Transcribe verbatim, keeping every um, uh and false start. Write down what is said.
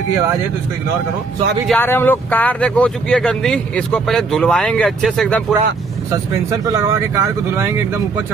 की आवाज है तो इसको इग्नोर करो। तो अभी जा रहे हैं हम लोग, कार देखो हो चुकी है गंदी, इसको पहले धुलवाएंगे अच्छे से, एकदम पूरा सस्पेंशन पे लगवा के कार को धुलवाएंगे एकदम ऊपर।